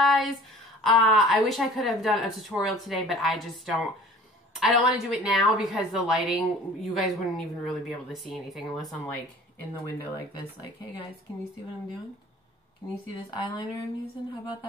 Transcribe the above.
Guys, I wish I could have done a tutorial today, but I just don't. I don't want to do it now because the lighting, you guys wouldn't even really be able to see anything unless I'm like in the window like this, like, hey guys, can you see what I'm doing? Can you see this eyeliner I'm using? How about that?